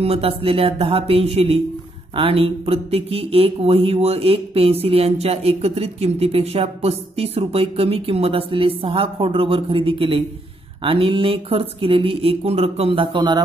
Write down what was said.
किंमत असलेल्या 10 पेन्सिली आणि प्रत्येकी एक वही व एक पेन्सिल यांच्या एकत्रित किमतीपेक्षा 35 रुपये कमी किंमत असलेले 6 खोडरबर खरेदी केले. अनिलने खर्च केलेली एकूण रक्कम दाखवणारा.